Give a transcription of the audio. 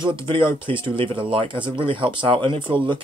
Enjoyed the video, please do leave it a like, as it really helps out, and if you're looking